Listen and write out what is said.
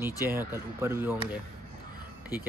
नीचे हैं, कल ऊपर भी होंगे, ठीक है।